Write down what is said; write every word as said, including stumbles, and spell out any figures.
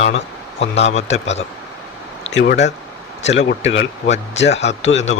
ആണ് ഒന്നാമത്തെ പദം. ഇവിടെ ചില കുട്ടികൾ വജ്ജഹത്തു എന്ന്.